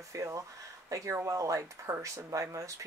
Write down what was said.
Feel like you're a well-liked person by most people.